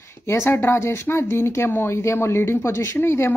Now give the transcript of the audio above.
ఏ side draw చేసినా దీనికేమో ఇదేమో leading position, ఇదేమో.